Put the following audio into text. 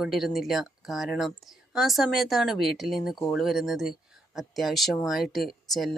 കൊണ്ടിരുന്നില്ല. കാരണം ആ സമയത്താണ് വീട്ടിൽ നിന്ന് കോള് വരുന്നത്. അത്യാവശ്യമായിട്ട് ചെല്ലാൻ.